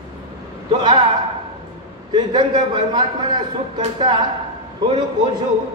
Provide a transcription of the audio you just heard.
તો આ તીર્થંકર પરમાત્માના સુખ કરતાં થોડુંક ઓછું.